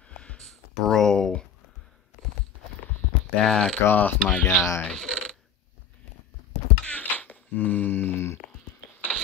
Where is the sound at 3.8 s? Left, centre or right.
Left.